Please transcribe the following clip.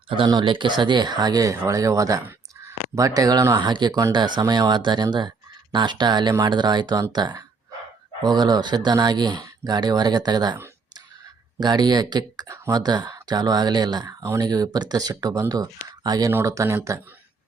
ಅದನ್ನು ಲೆಕ್ಕಿಸದೆ ಹಾಗೇ ಒಳಗೆ ಹೋದ. ಬಟ್ಟೆಗಳನ್ನು ಹಾಕಿಕೊಂಡ ಸಮಯವಾದ್ದರಿಂದ ನಾಷ್ಟಾ ಅಲ್ಲೇ ಮಾಡಿದರಾಯಿತು ಅಂತ ಹೋಗಲು ಸಿದ್ಧನಾಗಿ ಗಾಡಿ ಹೊರಗೆ ತೆಗೆದ. ಗಾಡಿಯ ಕಿಕ್ ಒದ್ದ, ಚಾಲು ಆಗಲೇ ಇಲ್ಲ. ಅವನಿಗೆ ವಿಪರೀತ ಸಿಟ್ಟು ಬಂದು ಹಾಗೇ ನೋಡುತ್ತಾ ನಿಂತ.